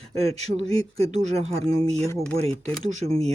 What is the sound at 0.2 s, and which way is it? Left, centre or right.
Speech, right.